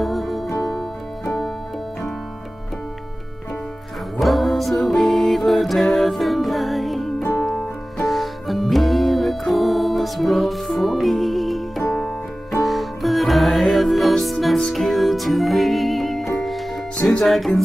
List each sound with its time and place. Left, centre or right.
0.0 s music: centre
4.2 s music: centre
7.2 s music: left
7.4 s music: centre